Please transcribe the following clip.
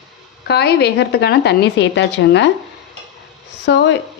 காய் வேகிறதுக்கான தண்ணி சேர்த்தாச்சுங்க. ஸோ